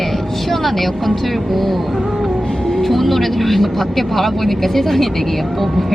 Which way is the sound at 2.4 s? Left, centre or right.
Centre.